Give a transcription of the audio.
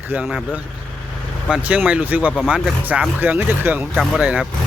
เครื่องนะครับเด้อ บ้านเชียงใหม่รู้สึกว่าประมาณจะ3เครื่องหรือจะเครื่องผมจำไม่ได้นะครับ